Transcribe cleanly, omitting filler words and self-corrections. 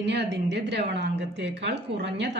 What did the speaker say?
അതിന്റെ ദ്രവണാങ്കത്തേക്കാൾ കുറഞ്ഞ.